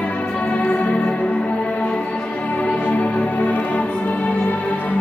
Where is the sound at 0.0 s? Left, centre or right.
Left.